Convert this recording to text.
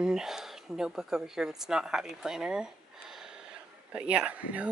Notebook over here that's not Happy Planner. But yeah, no.